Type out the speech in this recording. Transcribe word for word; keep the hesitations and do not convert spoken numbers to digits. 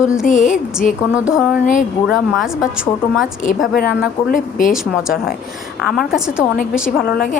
দিয়ে যে কোনো ধরনের গুঁড়া মাছ বা ছোট মাছ এভাবে রান্না করলে বেশ মজার হয়। আমার কাছে তো অনেক বেশি ভালো লাগে।